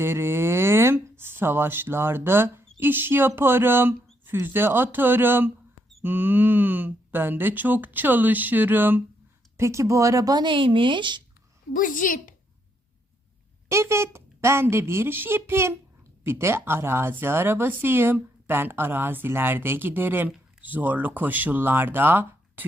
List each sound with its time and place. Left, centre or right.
0.0 s speech: right
9.6 s speech: right
13.7 s a woman's voice: right